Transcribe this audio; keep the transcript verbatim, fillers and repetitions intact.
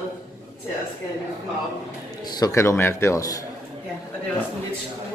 Til at skal løfte mig op. Så kan du mærke det også. Ja, og det er også sådan lidt.